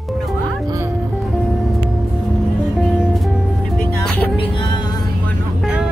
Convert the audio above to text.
No, ah? Hindi nga, ano.